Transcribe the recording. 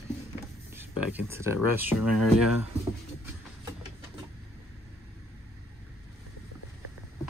Just back into that restroom area.